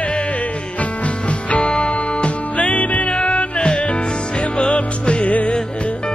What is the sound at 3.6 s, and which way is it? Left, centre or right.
Music, left.